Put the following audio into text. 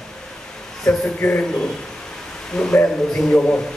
C'est ce que nous-mêmes nous ignorons.